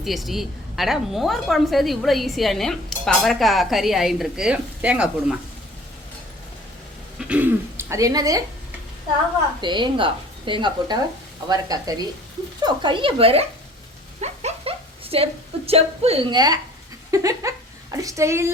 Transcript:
நித்யஸ்ரீ, அட மோர் குழம்பு செய்வது இவ்வளோ ஈஸியானு. இப்போ அவரைக்காய் கறி ஆயின்னு இருக்கு. தேங்காய் போடுமா? அது என்னது? தேங்காய். தேங்காய் போட்டால் அவரைக்காய் கறி. ஸோ கையை பாரு, ஸ்டெப்பு செப்புங்க, அப்படி ஸ்டைலாக.